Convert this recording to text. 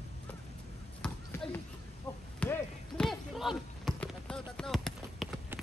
Ay! Oh, hey! Bilis! Ron! Tatlo, tatlo.